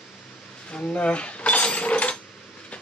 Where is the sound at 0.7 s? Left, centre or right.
Left.